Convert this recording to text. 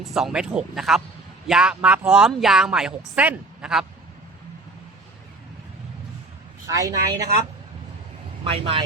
2เมตร6นะครับยางมาพร้อมยางใหม่ 6 เส้นนะครับ ภายในนะครับ ใหม่